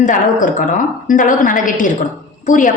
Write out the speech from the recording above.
இந்த அளவுக்கு இருக்கணும். இந்த அளவுக்கு நல்லா கெட்டி இருக்கணும். பூரியாக.